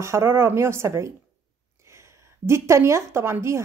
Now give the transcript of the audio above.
حرارة 170. دي التانية طبعا دي.